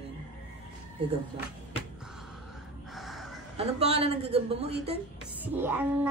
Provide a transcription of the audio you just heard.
Gagamba. Anong pangalan ng gagamba mo, Ethan? Si ano.